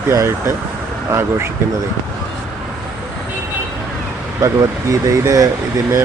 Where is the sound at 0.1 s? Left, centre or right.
Right.